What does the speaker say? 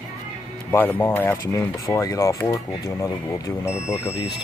By tomorrow afternoon, before I get off work, we'll do another book of these.